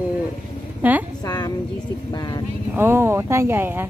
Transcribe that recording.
ฮะ 3 20 บาท โอ้ ถ้าใหญ่อะ